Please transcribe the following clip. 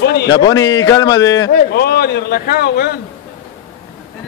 Ya, Pony, cálmate. Pony, relajado, weón.